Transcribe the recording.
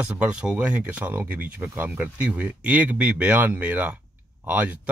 10 वर्ष हो गए हैं किसानों के बीच में काम करते हुए, एक भी बयान मेरा आज तक।